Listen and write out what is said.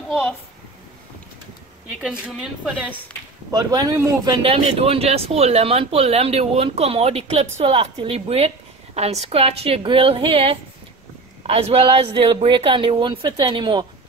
Off. You can zoom in for this. But when removing them, you don't just hold them and pull them, they won't come out. The clips will actually break and scratch your grill here, as well as they'll break and they won't fit anymore.